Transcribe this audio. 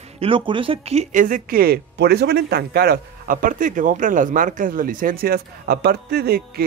Y lo curioso aquí es de que por eso valen tan caras. Aparte de que compran las marcas, las licencias, aparte de que